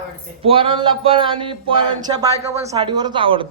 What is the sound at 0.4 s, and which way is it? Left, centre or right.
Speech, centre.